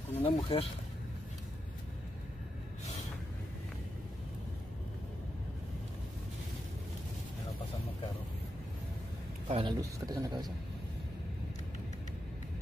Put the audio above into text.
Con una mujer. Me va pasando carro. Apaga la luz que te en la cabeza.